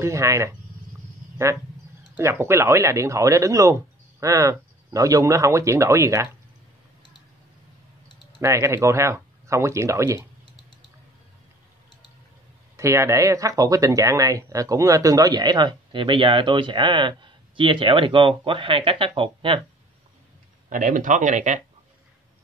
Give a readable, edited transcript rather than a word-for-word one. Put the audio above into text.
Thứ hai này, nó gặp một cái lỗi là điện thoại nó đứng luôn, nội dung nó không có chuyển đổi gì cả. Đây các thầy cô thấy không, không có chuyển đổi gì. Thì để khắc phục cái tình trạng này cũng tương đối dễ thôi. Thì bây giờ tôi sẽ chia sẻ với thầy cô có hai cách khắc phục nha. Để mình thoát cái này cái.